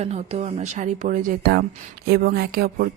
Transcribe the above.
হতো, আমরা শাড়ি পরে যেতাম এবং একে অপর।